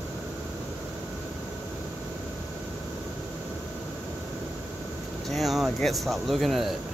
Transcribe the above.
Damn, I get start looking at it.